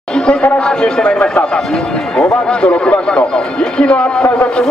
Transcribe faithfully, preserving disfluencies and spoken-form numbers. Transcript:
右手から進入してまいりました。ごばん機とろくばん機の息の合った動きに。